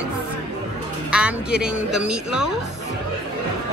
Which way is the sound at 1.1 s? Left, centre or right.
Centre.